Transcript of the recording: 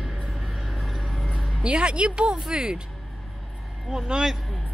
You bought food. What nice food?